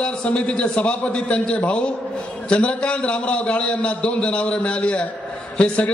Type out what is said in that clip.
समितीचे सभापती त्यांचे भाऊ चंद्रकांत रामराव गाळे यांना 2 जनावरं मिळाली आहे. हे सगळे.